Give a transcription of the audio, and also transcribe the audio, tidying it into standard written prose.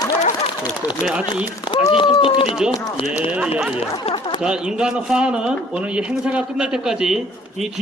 네, 아주 이쁜 꽃들이죠. 예. 자, 인간 화환은 오늘 이 행사가 끝날 때까지 이